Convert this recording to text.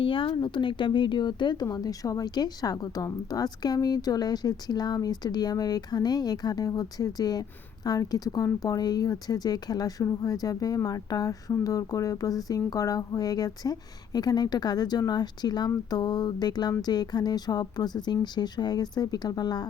নতুন একটা ভিডিওতে তোমাদের সবাইকে স্বাগতম। তো আজকে আমি চলে এসেছিলাম স্টেডিয়ামের এখানে। এখানে হচ্ছে যে আর কিছুক্ষণ পরেই হচ্ছে যে খেলা শুরু হয়ে যাবে। মাঠটা সুন্দর করে প্রসেসিং করা হয়ে গেছে। এখানে একটা কাজের জন্য আসছিলাম, তো দেখলাম যে এখানে সব প্রসেসিং শেষ হয়ে গেছে। বিকালবেলা।